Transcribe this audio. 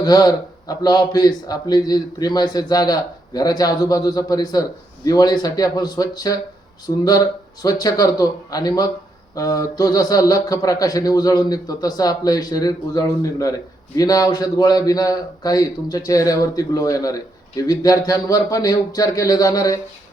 घर, आपलं ऑफिस, आपली जी प्रिमायसेस जागा, घराच्या आजूबाजूचा परिसर दिवाळीसाठी आपण स्वच्छ, सुंदर स्वच्छ करतो आणि मग तो जसा लख प्रकाशाने उजळून निघतो तसं आपलं हे शरीर उजळून निघणार आहे. बिना औषध गोळ्या, बिना काही तुमच्या चेहऱ्यावरती ग्लो येणार आहे. हे विद्यार्थ्यांवर पण हे उपचार केले जाणार आहे.